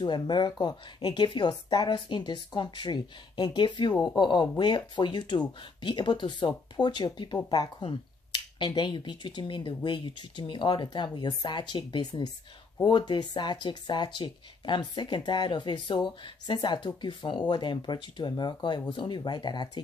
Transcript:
To America and give you a status in this country and give you a way for you to be able to support your people back home. And then you be treating me the way you treat me all the time with your side chick business. Whole day side chick, side chick. I'm sick and tired of it. So since I took you from over there and brought you to America, it was only right that I take